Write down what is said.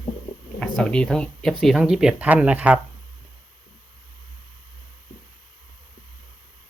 สวัสดีทั้ง FC ทั้ง 21 ท่านนะครับ